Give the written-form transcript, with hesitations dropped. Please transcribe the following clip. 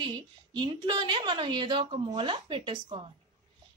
ఇంట్లోనే మనం ఏదో ఒక మూల పెట్టేసుకోవాలి.